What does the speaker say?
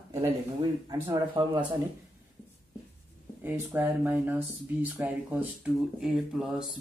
यसलाई लेख्नु। हामीसँग एउटा फर्मुला छ नि, a square minus b square equals to a plus।